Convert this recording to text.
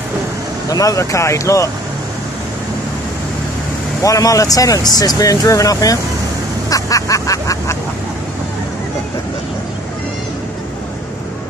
The motorcade, look. One of my lieutenants is being driven up here.